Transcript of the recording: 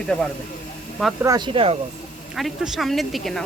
নিতে পারবে। মাত্র 80 টাকা গজ। আর একটু সামনের দিকে নাও।